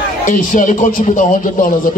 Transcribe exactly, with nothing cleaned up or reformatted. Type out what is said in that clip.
Hey, Shelly contribute a hundred dollars.